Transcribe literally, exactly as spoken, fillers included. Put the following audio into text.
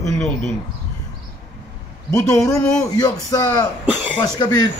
Ünlü oldun. Bu doğru mu yoksa başka bir